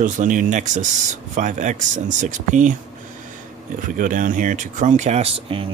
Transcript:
Shows the new Nexus 5X and 6P. If we go down here to Chromecast and